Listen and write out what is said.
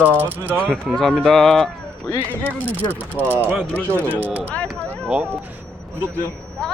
고맙습니다. 감사합니다. 이게 근데 진짜 좋다. 좋아요 눌러주셔야 돼요. 옵션으로. 어? 구독도요.